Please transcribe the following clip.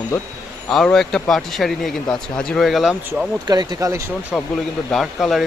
সুন্দর আরও একটা পার্টি শাড়ি নিয়ে কিন্তু আজকে হাজির হয়ে গেলাম। চমৎকার একটা কালেকশন, সবগুলো কিন্তু ডার্ক কালারের।